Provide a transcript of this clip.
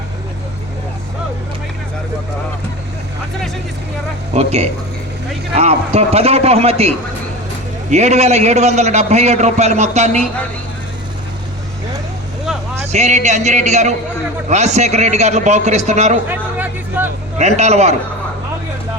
Okay. 10వ బహుమతి 7,777 రూపాయల మొత్తాన్ని సేరెడ్డి అంజిరెడ్డి గారు, రాజశేఖర రెడ్డి గారు బహుకరిస్తున్నారు రెంటాల వారు.